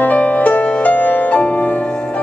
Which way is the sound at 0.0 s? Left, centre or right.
Left.